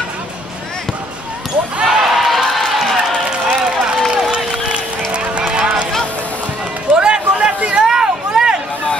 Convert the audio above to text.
Cố lên, cố lên chị đâu, cố lên.